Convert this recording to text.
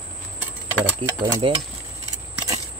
Por aquí pueden ver.